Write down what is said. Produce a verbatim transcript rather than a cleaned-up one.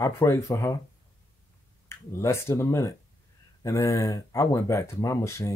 I prayed for her less than a minute. And then I went back to my machine.